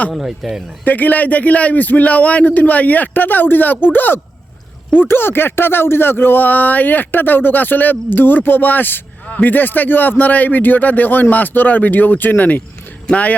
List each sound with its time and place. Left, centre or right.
0.1 s speech: centre
0.9 s speech: left